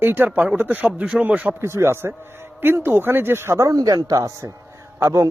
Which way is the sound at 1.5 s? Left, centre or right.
Right.